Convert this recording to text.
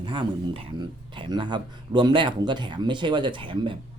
50,000ผมแถมนะครับ รวมแรกผมก็แถมไม่ใช่ว่าจะแถมแบบ